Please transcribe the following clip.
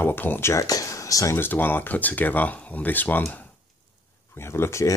Powerport jack, same as the one I put together on this one. If we have a look at it,